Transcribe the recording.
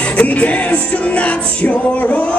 And dance till night's your.